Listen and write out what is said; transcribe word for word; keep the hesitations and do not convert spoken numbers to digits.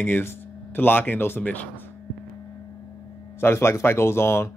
Is to lock in those submissions. So I just feel like this fight goes on.